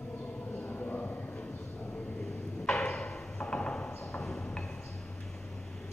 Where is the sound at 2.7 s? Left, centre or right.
Centre.